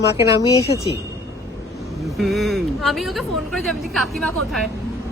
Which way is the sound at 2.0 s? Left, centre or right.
Centre.